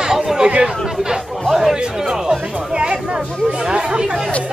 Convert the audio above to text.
Because.